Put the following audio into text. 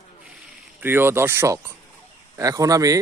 প্রিয় দর্শক, এখন আমি